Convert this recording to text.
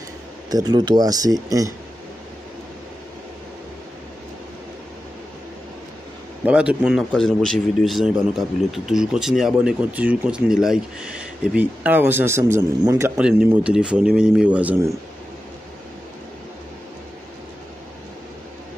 Tèt loto a se 1. Bye bye tout moun, n ap kwaze nan pwochen videyo, se zanmi pa nou Kapi Loto. Toujou kontinye abòne, toujou kontinye like, epi n ap avanse ansanm zanmi m. Moun k ap mande m nimewo telefòn yo, men nimewo a zanmi m.